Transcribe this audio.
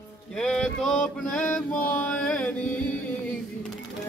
Και το πνεύμα εν είδη.